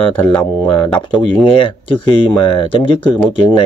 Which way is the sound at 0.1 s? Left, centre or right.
Centre.